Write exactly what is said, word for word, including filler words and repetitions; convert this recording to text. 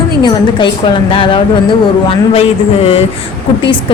நீங்கள் வந்து கை குழந்த, அதாவது வந்து ஒரு ஒன் வயது குட்டீஸ்க்கு.